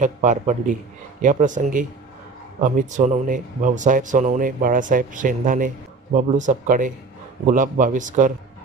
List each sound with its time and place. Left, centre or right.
0.0 s speech: right